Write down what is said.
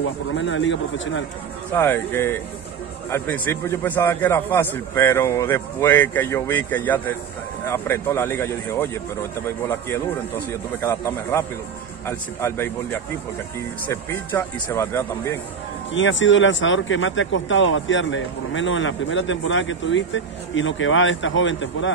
Por lo menos en la liga profesional? Sabes que al principio yo pensaba que era fácil, pero después que yo vi que ya te apretó la liga, yo dije, oye, pero este béisbol aquí es duro, entonces yo tuve que adaptarme rápido al béisbol de aquí, porque aquí se picha y se batea también. ¿Quién ha sido el lanzador que más te ha costado batearle, por lo menos en la primera temporada que tuviste y lo que va de esta joven temporada?